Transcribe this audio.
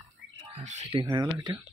Fitting হয়ে গেল এটা।